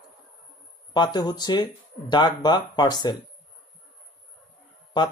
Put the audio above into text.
পাতে হচ্ছে ডাক বা পার্সেল।